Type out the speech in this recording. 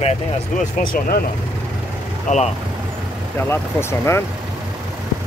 Hein? As duas funcionando, ó. Olha lá, ó. E a lata funcionando.